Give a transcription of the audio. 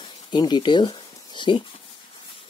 In detail. See.